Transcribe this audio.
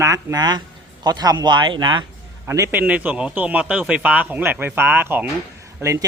นักนะเขาทำไว้นะ อันนี้เป็นในส่วนของตัวมอเตอร์ไฟฟ้าของ rack ไฟฟ้าของ Ranger.